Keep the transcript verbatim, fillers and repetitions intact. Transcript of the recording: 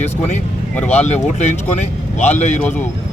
చేసుకొని, మరి వాళ్ళే ఓట్లు వేయించుకొని, వాళ్ళే ఈరోజు.